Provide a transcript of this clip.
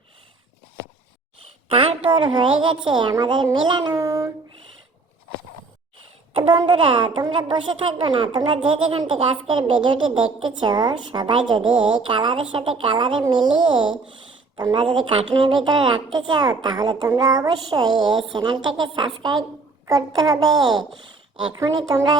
তারপর হয়ে গেছে আমাদের মেলানো। তো বন্ধুরা, তোমরা বসে থাকবে না, তোমরা যে যেখান থেকে আজকের ভিডিওটি দেখতেছ সবাই যদি এই কালারের সাথে কালারে মিলিয়ে তোমরা যদি কার্টুনের ভিতরে রাখতে চাও, তাহলে তোমরা অবশ্যই এই চ্যানেলটাকে সাবস্ক্রাইব করতে হবে এখনই তোমরা।